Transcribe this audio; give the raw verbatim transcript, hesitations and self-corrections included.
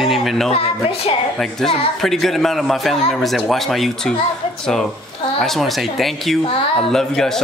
Didn't even know that, but like there's a pretty good amount of my family members that watch my YouTube. So I just want to say thank you. I love you guys so